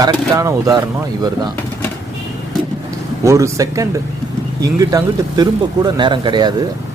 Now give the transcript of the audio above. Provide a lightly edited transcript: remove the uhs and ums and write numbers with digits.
கரெக்டான உதாரணம் இவர் தான். ஒரு செகண்ட் இங்கிட்டு அங்கிட்டு திரும்ப கூட நேரம் கிடையாது.